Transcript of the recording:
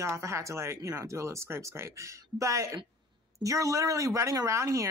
Off. I had to, like, you know, do a little scrape, scrape. But you're literally running around here.